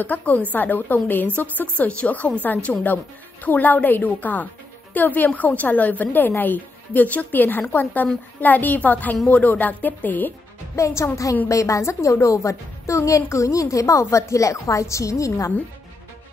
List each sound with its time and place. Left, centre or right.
0.0 s a woman's voice: left
10.8 s a woman's voice: left